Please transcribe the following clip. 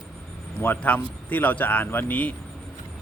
หมวดธรรมที่เราจะอ่านวันนี้